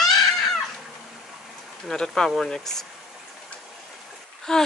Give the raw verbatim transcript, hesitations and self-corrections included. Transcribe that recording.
Na, das war wohl nix.